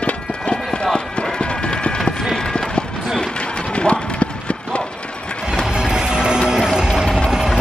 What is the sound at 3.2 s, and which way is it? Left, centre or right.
Clip-clop, left.